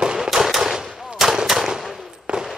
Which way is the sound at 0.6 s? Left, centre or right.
Centre.